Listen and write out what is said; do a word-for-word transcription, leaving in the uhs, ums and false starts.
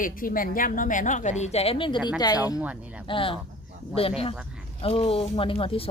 ขที่แม่นยำเนาะแม่เนาะก็ดีใจแอดมินก็ดีใจ มันสองงวดนี่แหละ เออ เพิ่นบอกงวด เดินทาง แรกว่าหัน โอ้งวดนี้งวดที่